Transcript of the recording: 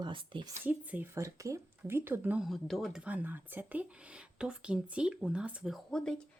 Скласти всі циферки від 1 до 12, то в кінці у нас виходить